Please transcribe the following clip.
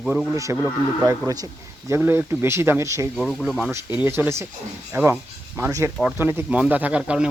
গরুগুলো সেগুলো কিন্তু ক্রয় করেছে। যেগুলো একটু বেশি দামের সেই গরুগুলো মানুষ এড়িয়ে চলেছে এবং মানুষের অর্থনৈতিক মন্দা থাকার কারণে।